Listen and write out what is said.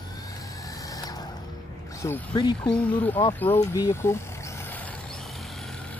So pretty cool little off-road vehicle.